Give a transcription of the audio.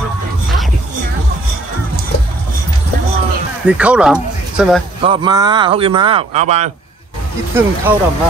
นี่ข้าวหลามใช่ไหม ชอบมากเขากินมากเอาไป คิดถึงข้าวหลามมาก。